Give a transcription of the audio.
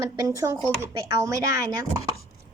มันเป็นช่วงโควิดไปเอาไม่ได้นะ